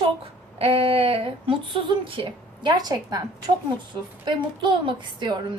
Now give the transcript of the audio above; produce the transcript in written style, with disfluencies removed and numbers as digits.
Çok mutsuzum ki. Gerçekten çok mutsuz ve mutlu olmak istiyorum.